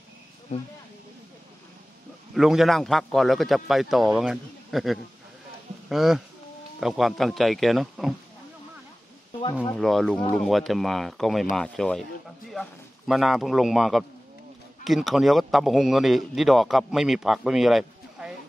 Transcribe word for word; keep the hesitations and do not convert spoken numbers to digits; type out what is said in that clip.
ลุงจะนั่งพักก่อนแล้วก็จะไปต่อว่างั้น เออ ตามความตั้งใจแกเนาะ รอลุงลุงว่าจะมาก็ไม่มาจอย มานาเพิ่งลงมากับ กินข้าวเหนียวก็ตำหุงแล้วนี่ดีดอกครับไม่มีผักไม่มีอะไร